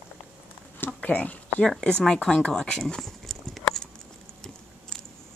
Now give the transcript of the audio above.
Okay, here is my coin collection.